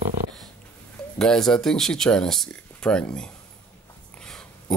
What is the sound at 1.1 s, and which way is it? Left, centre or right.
Speech, centre.